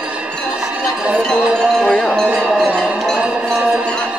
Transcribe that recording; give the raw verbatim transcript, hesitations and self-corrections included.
Oh yeah.